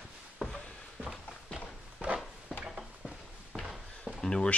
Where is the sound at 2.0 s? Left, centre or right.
Right.